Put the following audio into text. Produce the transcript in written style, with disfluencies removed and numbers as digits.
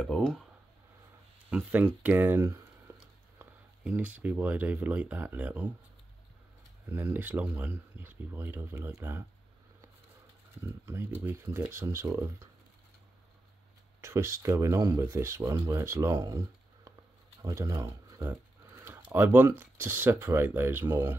I'm thinking he needs to be wide over like that little, and then this long one needs to be wide over like that. And maybe we can get some sort of twist going on with this one where it's long. I don't know, but I want to separate those more.